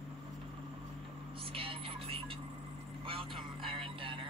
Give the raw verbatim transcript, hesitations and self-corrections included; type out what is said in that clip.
Scan complete. Welcome, Aaron Danner.